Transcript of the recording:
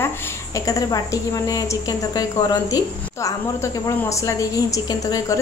ଏକାଥରେ ବାଟିକି ମାନେ ଚିକେନ୍ ତରକାରୀ କରନ୍ତି। ତ ଆମର ତ କେବଳ ମସଲା ଦେଇକି ହିଁ ଚିକେନ୍ ତରକାରୀ କରେ।